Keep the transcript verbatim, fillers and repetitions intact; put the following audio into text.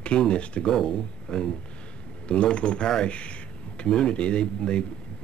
Keenness to go, and the local parish community, they, they.